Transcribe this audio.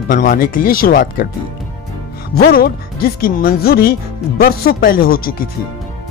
बनवाने के लिए शुरुआत कर दी। वो रोड जिसकी मंजूरी बरसों पहले हो चुकी थी।